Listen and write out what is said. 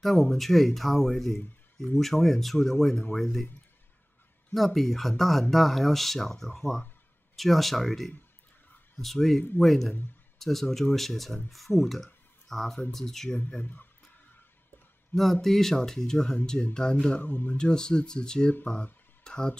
但我们却以它为零，以无穷远处的位能为零。那比很大很大还要小的话，就要小于零。所以位能这时候就会写成负的 R 分之 GMM。那第一小题就很简单的，我们就是直接把它。